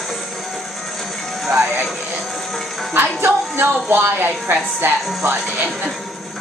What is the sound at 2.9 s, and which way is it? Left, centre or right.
A woman's voice, right.